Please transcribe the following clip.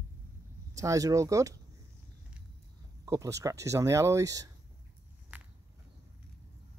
Tyres are all good. Couple of scratches on the alloys.